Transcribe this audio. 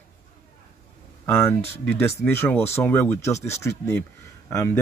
And the destination was somewhere with just a street name. I'm